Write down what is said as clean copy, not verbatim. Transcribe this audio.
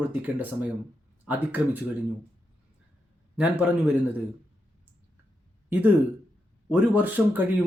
പ്രവർത്തിക്കേണ്ട സമയം അതിക്രമിച്ചു കഴിഞ്ഞു. ഞാൻ പറഞ്ഞു വരുന്നത്, ഇത് ഒരു വർഷം കഴിയും.